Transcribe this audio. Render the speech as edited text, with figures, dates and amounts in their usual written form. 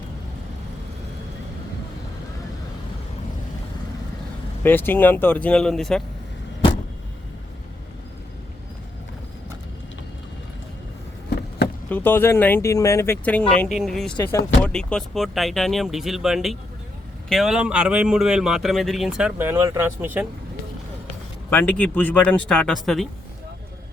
Pasting అంతా original ఉంది sir. 2019 manufacturing, 19 registration, Ford EcoSport titanium diesel బండి. కేవలం 63,000 మాత్రమే తిరిగింది sir. Manual transmission. బండికి push button start వస్తుంది.